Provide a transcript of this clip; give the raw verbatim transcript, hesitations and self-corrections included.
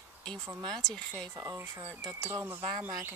Informatie gegeven over dat dromen waarmaken.